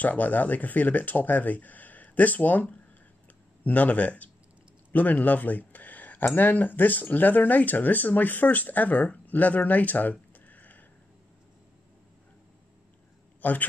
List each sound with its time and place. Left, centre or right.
0.0 s speech: left
4.9 s a sound: left
6.2 s speech: left
13.4 s speech: left